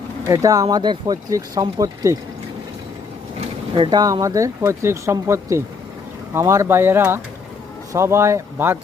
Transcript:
এটা আমাদের পৈতৃক সম্পত্তি, এটা আমাদের পৈতৃক সম্পত্তি। আমার ভাইয়েরা সবাই ভাগ।